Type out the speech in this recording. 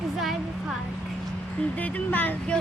Güzel bir park. Dedim ben.